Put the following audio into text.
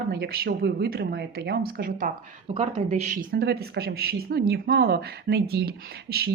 Якщо ви витримаєте, я вам скажу так, ну, карта йде 6, ну, давайте скажемо 6, ну, днів мало, неділь 6.